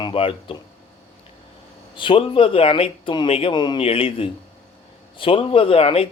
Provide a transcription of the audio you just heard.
வாழ்த்தும். சொல்வது அனைத்தும் மிகவும் எளிது. சொல்வது.